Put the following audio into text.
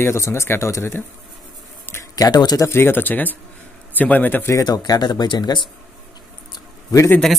ఫ్రీగా వస్తుంది. క్యాట్ వచ్చారు అయితే క్యాట్ వచ్చి అయితే ఫ్రీగా వచ్చాయి గైస్. సింపుల్ అయితే ఫ్రీగా అయితే ఒక క్యాట్ అయితే బై చేయండి గైస్. వీడియో ఇంతగా.